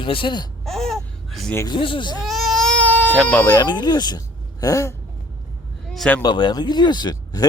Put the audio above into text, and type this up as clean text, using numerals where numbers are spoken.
Gülmesene. Kız niye gülüyorsun sen? Sen babaya mı gülüyorsun? He? Sen babaya mı gülüyorsun?